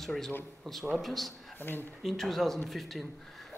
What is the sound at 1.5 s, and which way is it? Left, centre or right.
Speech, left.